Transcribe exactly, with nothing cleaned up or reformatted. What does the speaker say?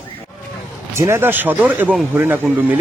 ঝিনাইদহ সদর এবং হরিণাকুণ্ডু মিলে।